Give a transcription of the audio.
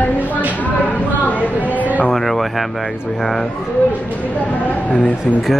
I wonder what handbags we have. Anything good?